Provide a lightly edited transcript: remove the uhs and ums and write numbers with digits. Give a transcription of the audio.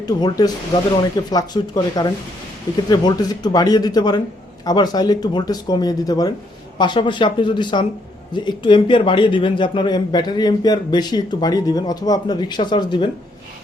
একটু ভোল্টেজ, যাদের অনেকে ফ্লাকচুয়েট করে কারেন্ট, এক্ষেত্রে ভোল্টেজ একটু বাড়িয়ে দিতে পারেন, আবার চাইলে একটু ভোল্টেজ কমিয়ে দিতে পারেন। পাশাপাশি আপনি যদি চান যে একটু এম্পিয়ার বাড়িয়ে দিবেন, যে আপনার ব্যাটারি এম্পিয়ার বেশি একটু বাড়িয়ে দিবেন, অথবা আপনার রিক্সা চার্জ দিবেন।